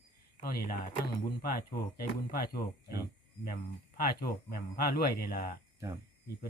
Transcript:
เฮานี่ล่ะทั้งบุญผ้าโชคใจบุญผ้าโชคไอ้แหม่มผ้าโชคแหม่มผ้ารวยนี่ล่ะ ครับ ที่เพิ่น